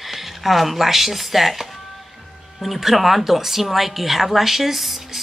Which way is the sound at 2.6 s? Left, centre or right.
Centre.